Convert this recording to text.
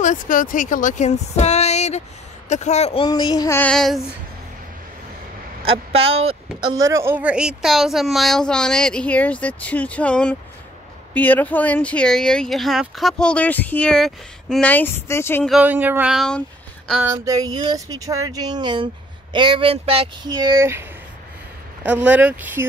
Let's go take a look inside. The car only has about a little over 8,000 miles on it. Here's the two-tone beautiful interior. You have cup holders here, nice stitching going around. They're USB charging and air vent back here. A little cute.